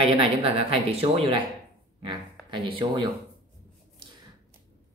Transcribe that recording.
Ngay chỗ này chúng ta sẽ thay chữ số vô đây, thay chữ số vô.